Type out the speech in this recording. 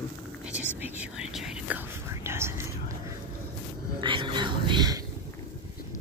It just makes you want to try to go for it, doesn't it? I don't know, man.